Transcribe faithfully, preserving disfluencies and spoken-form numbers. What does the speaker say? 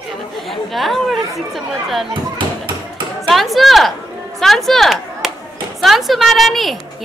कहाँबाट सिक्छ बच्चाहरूले? सन्सु, सन्सु, सन्सु महारानी।